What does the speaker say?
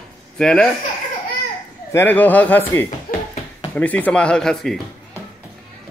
Santa? Santa, go hug Husky. Let me see somebody hug Husky.